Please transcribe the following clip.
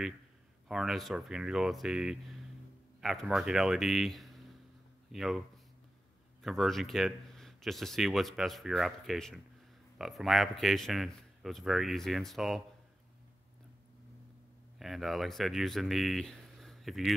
Harness, or if you're going to go with the aftermarket LED, conversion kit, just to see what's best for your application. But for my application, it was a very easy install. And like I said, if you